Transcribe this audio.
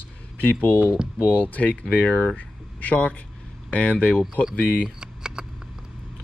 People will take their shock and they will put the